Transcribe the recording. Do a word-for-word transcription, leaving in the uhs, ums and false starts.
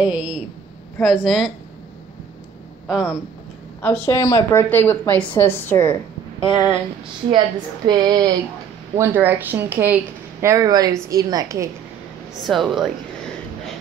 A present. Um, I was sharing my birthday with my sister, and she had this big One Direction cake, and everybody was eating that cake. So, like,